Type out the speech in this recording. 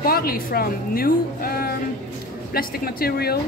Partly from new plastic material.